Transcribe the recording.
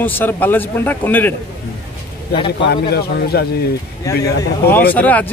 Sir Balaji Panda, କନେରିଡ଼ା। ଆଜି ଆମେ ଯାହା ଶୁଣିଲୁ ଯେ ଆଜି ଆପଣ ହଁ ସାର୍, ଆଜି।